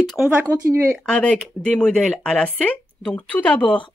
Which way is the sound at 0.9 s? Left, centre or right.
Centre.